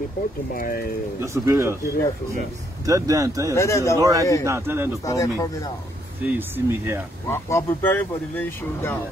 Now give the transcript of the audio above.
Report to my Your superiors. Superior officers. Tell them, tell your superiors. Don't write it down. Tell them to call me. Coming out. Say you see me here. We're preparing for the main showdown.